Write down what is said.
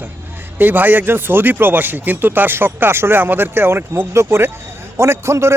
এই ভাই একজন সৌদি প্রবাসী, কিন্তু তার শখটা আসলে আমাদেরকে অনেক মুগ্ধ করে অনেকক্ষণ ধরে।